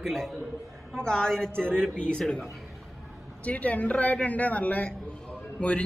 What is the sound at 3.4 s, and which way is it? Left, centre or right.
Speech, left.